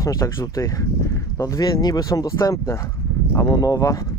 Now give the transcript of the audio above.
Także tutaj no dwie niby są dostępne. Amonowa.